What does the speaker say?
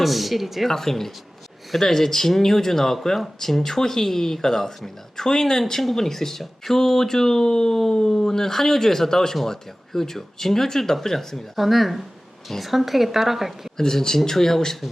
시리즈. 하 패밀리. 그다음 이제 진효주 나왔고요. 진초희가 나왔습니다. 초희는 친구분 있으시죠? 효주는 한효주에서 따오신 것 같아요. 효주. 진효주 나쁘지 않습니다. 저는 네. 선택에 따라갈게요. 근데 전 진초희 하고 싶은데.